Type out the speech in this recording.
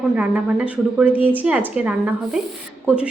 এখন রান্না বান্না শুরু করে দিয়েছি। আজকে রান্না হবে কচু।